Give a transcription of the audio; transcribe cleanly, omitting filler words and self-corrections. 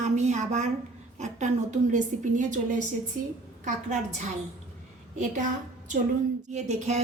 আমি আবার একটা নতুন রেসিপি নিয়ে চলে এসেছি, কাঁকড়ার ঝাল। এটা চলুন গিয়ে দেখে।